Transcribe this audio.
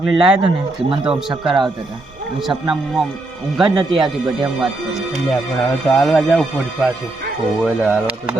લાવ્યો હતો ને કે મને તો આમ ચક્કર આવતા હતા. હું સપનામાં આમ ઊંઘ જ નથી આવતી બધી એમ વાત કરું. એટલે પણ હવે તો હાલવા જવું પડે પાછું. ઓવે, એટલે હાલવા તો.